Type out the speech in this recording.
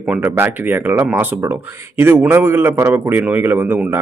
போன்ற பாக்டீரியாக்கள் மாசுபடும். இது உணவுகளில் பரவக்கூடிய நோய்களை வந்து உண்டாக்கும்.